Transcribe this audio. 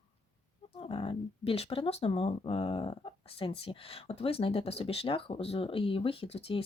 Більш переносному сенсі, от ви знайдете собі шлях і вихід з цієї.